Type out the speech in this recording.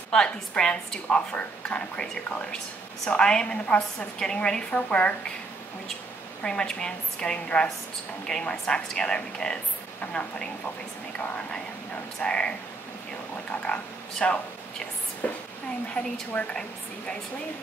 But these brands do offer kind of crazier colors. So I am in the process of getting ready for work, which pretty much means getting dressed and getting my snacks together because I'm not putting full face of makeup on. I have no desire. I feel like caca. So yes, I'm heading to work. I will see you guys later.